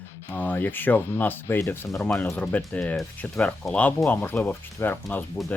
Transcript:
Якщо в нас вийде все нормально зробити в четвер колабу, а можливо, в четвер у нас буде.